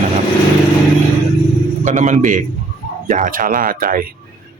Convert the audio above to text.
นะครับ ก็น้ำมันเบรก อย่าชะล่าใจ